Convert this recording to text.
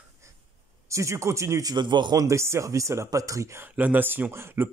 Si tu continues, tu vas devoir rendre des services à la patrie, la nation, le